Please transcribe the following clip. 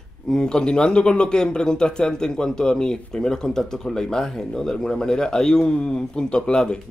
Continuando con lo que me preguntaste antes en cuanto a mis primeros contactos con la imagen, ¿no? De alguna manera, hay un punto clave.